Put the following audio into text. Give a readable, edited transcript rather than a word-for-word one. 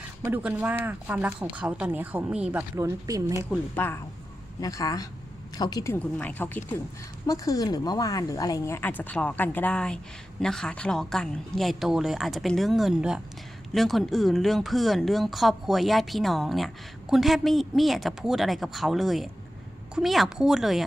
มาดูกันว่าความรักของเขาตอนนี้เขามีแบบล้นปริ่มให้คุณหรือเปล่านะคะเขาคิดถึงคุณไหมเขาคิดถึงเมื่อคืนหรือเมื่อวานหรืออะไรเงี้ยอาจจะทะเลาะกันก็ได้นะคะ ทะเลาะกันใหญ่โตเลยอาจจะเป็นเรื่องเงินด้วย เรื่องคนอื่น เรื่องเพื่อน เรื่องครอบครัวญาติพี่น้องเนี่ย คุณแทบไม่อยากจะพูดอะไรกับเขาเลย คุณไม่อยากพูดเลยอะ